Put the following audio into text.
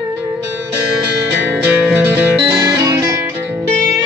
(no speech)